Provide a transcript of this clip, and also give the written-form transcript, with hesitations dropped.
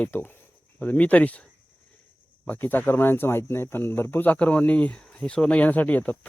येतो. म्हणजे मी तरीच, बाकी चाकरमान्यांचं माहीत नाही, पण भरपूर चाकरमानी हे सोनं घेण्यासाठी येतात.